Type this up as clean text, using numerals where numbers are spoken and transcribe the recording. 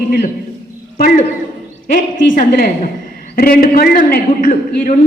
గిన్నెలు, పళ్ళు తీసి అందులో వేద్దాం. రెండు కళ్ళు ఉన్నాయి, గుడ్లు. ఈ రెండు.